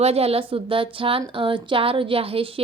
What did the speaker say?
दरवाजाला सुद्धा छान चार जे आहे.